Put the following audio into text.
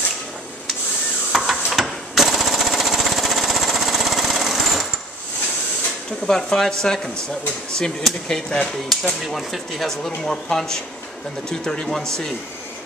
Took about 5 seconds. That would seem to indicate that the 7150 has a little more punch than the 231C.